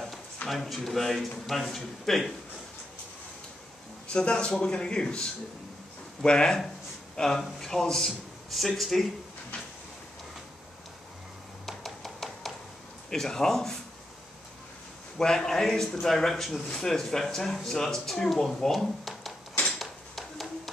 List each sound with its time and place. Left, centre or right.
0.5 s speech: centre
4.1 s speech: centre
11.6 s tap: centre
13.1 s speech: centre
15.1 s speech: centre
19.8 s a sound: centre